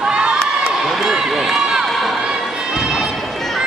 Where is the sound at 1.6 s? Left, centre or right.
Centre.